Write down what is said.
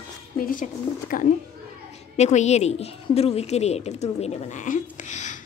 मेरी शक्ल मत दिखाना। देखो ये रही ध्रुवी क्रिएटिव, ध्रुवी ने बनाया है।